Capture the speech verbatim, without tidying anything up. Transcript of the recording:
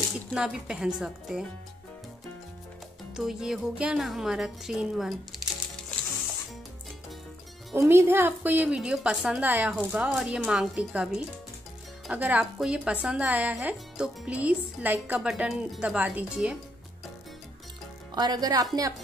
इतना भी पहन सकते हैं। तो ये हो गया ना हमारा three in one. उम्मीद है आपको ये वीडियो पसंद आया होगा और ये मांग टीका भी। अगर आपको ये पसंद आया है तो प्लीज़ लाइक का बटन दबा दीजिए और अगर आपने अब